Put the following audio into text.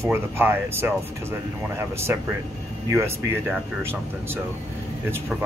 For the Pi itself, because I didn't want to have a separate USB adapter or something, so it's provided.